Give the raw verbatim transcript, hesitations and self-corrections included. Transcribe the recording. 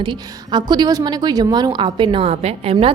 નથી. આખો દિવસ મને કોઈ જમવાનું આપે ન આપે, એમના.